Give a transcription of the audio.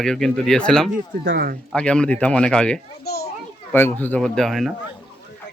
আগেও কিন্তু দিয়েছিলাম, আগে আমরা দিতাম অনেক আগে, কয়েক বছর যাবত দেওয়া হয় না।